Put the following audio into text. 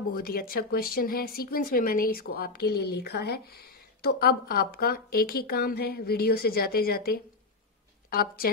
बहुत ही अच्छा क्वेश्चन है, सीक्वेंस में मैंने इसको आपके लिए लिखा है। तो अब आपका एक ही काम है, वीडियो से जाते जाते आप।